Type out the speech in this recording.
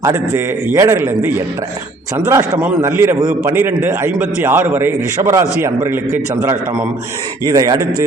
அடுத்து 7:30லேருந்து 8:30 சந்திராஷ்டமம். நள்ளிரவு 12:56 வரை ரிஷபராசி அன்பர்களுக்கு சந்திராஷ்டமம். இதை அடுத்து